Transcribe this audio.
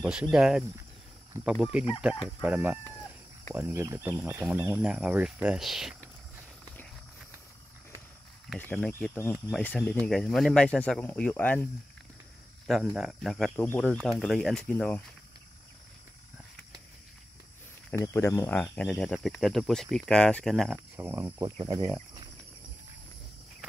Syudad, pabukid kita kay para ma kuan gyud atong mga pangunahuna, ma-refresh. Guys, lamay kitong maisan din guys. Mo ni maisan sa akong uyuan. Taon na nakatubo ra taon kalayan sa Ginoo. Kani po mo ah kana diha dapit kadto po sa pikas kana sa akong angkot po na diha.